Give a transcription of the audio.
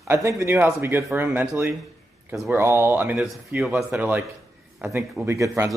I think the new house will be good for him mentally, because we're all, I mean, there's a few of us that are like, I think we'll be good friends.